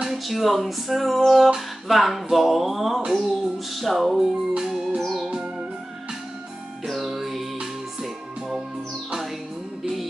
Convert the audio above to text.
Trường xưa vang võ u sầu, đời dệt mộng anh đi.